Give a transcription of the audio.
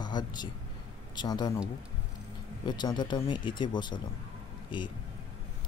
সাহায্যে চাঁদা নেবো। এবার চাঁদাটা আমি এতে বসালাম এ।